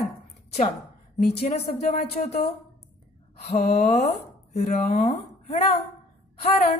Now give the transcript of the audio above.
ચાલો, નીચેનો શબ્દ વાંચો તો હ ર ણ, હરણ.